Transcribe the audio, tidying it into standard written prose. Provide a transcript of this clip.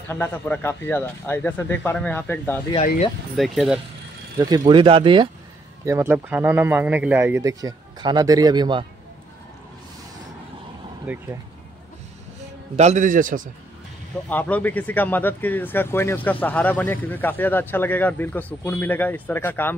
ठंडा था पूरा काफ़ी ज़्यादा। इधर से देख पा रहे हैं यहाँ पे एक दादी आई है, देखिए इधर, जो कि बूढ़ी दादी है, ये मतलब खाना वाना मांगने के लिए आई है। देखिए खाना दे रही है अभी माँ, देखिए डाल दे दीजिए अच्छा से। तो आप लोग भी किसी का मदद कीजिए, जिसका कोई नहीं उसका सहारा बनिए, क्योंकि काफ़ी ज़्यादा अच्छा लगेगा और दिल को सुकून मिलेगा इस तरह का काम।